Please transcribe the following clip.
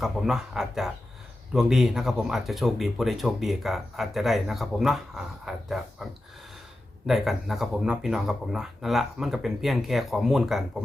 ครับผมเนาะอาจจะ ดวงดีนะครับผมอาจจะโชคดีผู้ใดโชคดีก็อาจจะได้นะครับผมเนาะอาจจะ ได้กันนะครับผมเนาะพี่น้องครับผมเนาะนั่นละมันก็เป็นเพียงแค่ข้อมูลกันผม